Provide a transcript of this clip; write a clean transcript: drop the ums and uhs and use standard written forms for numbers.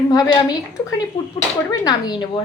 ভাবে আমি একটুখানি পুটপুট করবে নামিয়ে নেবো।